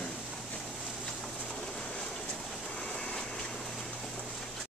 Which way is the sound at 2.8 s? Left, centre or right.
Centre.